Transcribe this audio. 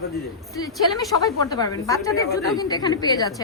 ছেলে মেয়ে সবাই পড়তে পারবেন। বাচ্চাদের জুতো কিন্তু এখানে পেয়ে যাচ্ছে।